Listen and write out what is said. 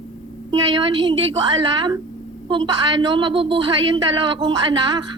Ngayon, hindi ko alam kung paano mabubuhay yung dalawa kong anak.